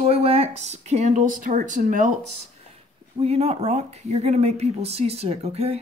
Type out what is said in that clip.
Soywax, candles, tarts, and melts. Will you not rock? You're going to make people seasick, okay?